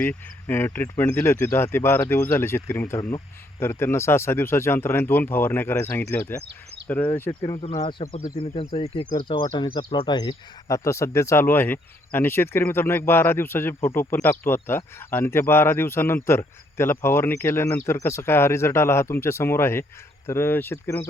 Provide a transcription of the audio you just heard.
Treatment दिले होते. 10 ते 12 दिवस झाले शेतकरी मित्रांनो. तर त्यांना 6-6 दिवसाच्या अंतराने दोन फवारण्या करायला सांगितल्या होत्या. तर शेतकरी मित्रांनो, अशा पद्धतीने त्यांचा 1 एकरचा वाटाण्याचा प्लॉट आहे, आता सध्या चालू आहे. आणि शेतकरी मित्रांनो, एक 12 दिवसाचे फोटो पण टाकतो आता आणि त्या 12 दिवसानंतर त्याला फवारणी केल्यानंतर कसं काय हा रिझल्ट आला, हा तुमच्या समोर आहे. तर शेतकरी मित्रांनो.